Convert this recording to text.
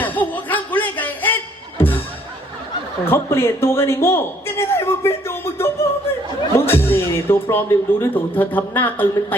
เมื่อหัวค่ำกูเล่นกับไอ้เอส เขาเปลี่ยนตัวกันไอ้โง่ ก็ได้ไงมึงเปลี่ยนตัวมึงตัวปลอมไหม มึงนี่ตัวปลอมดิดูด้วยถูกเธอทำหน้าตึงเป็น